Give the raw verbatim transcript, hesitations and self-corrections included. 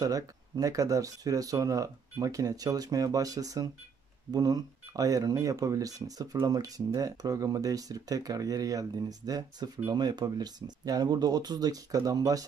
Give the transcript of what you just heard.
Ne kadar süre sonra makine çalışmaya başlasın, bunun ayarını yapabilirsiniz. Sıfırlamak için de programı değiştirip tekrar geri geldiğinizde sıfırlama yapabilirsiniz. Yani burada otuz dakikadan.